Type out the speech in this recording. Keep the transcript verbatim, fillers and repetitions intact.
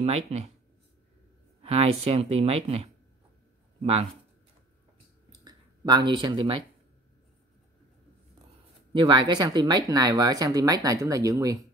Này, hai xăng ti mét này bằng bao nhiêu cm? Như vậy cái cm này và cái cm này chúng ta giữ nguyên.